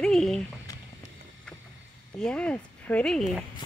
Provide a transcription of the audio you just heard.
Pretty. Yes, pretty.